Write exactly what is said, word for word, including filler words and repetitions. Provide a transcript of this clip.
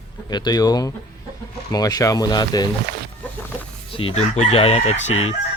Ito yung mga Shamo natin. Si Dumbo Giant at si